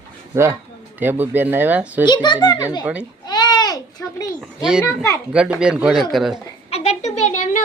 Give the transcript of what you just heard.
જો ઢેબુ બેન આવ્યા, સુરતી બેન બેનપણી. એ છોકરી. એ ગડુ બેન ઘોડે કરે. આ ગટ્ટુ બેન એમનો.